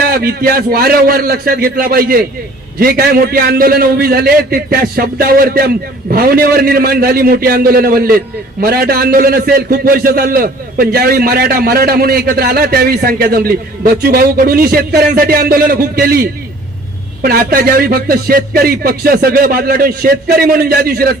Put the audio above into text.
इतिहास वारंवार लक्षात घेतला पाहिजे. जे काय मोठी आंदोलनं उभी झाले ते त्या शब्दावर, त्या भावनेवर निर्माण झाली, मोठी आंदोलनं बनलेत. मराठा आंदोलन असेल, खूप वर्ष चाललं, पण ज्यावेळी मराठा मराठा म्हणून एकत्र आला त्यावेळी संख्या जमली. बच्चू भाऊ कडूनही शेतकऱ्यांसाठी आंदोलनं खूप केली, पण आता ज्यावेळी फक्त शेतकरी पक्ष सगळं बाजूला ठेवून शेतकरी म्हणून ज्या दिवशी.